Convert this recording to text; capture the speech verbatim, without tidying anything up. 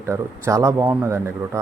చాలా బాగున్నదండి. ఇక్కడ.